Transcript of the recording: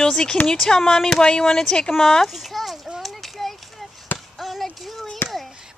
Julezee, can you tell Mommy why you want to take them off? Because I want to try on a two-wheeler.